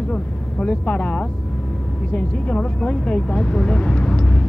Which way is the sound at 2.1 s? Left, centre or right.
Left.